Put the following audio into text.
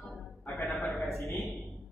Akan dapat dekat sini.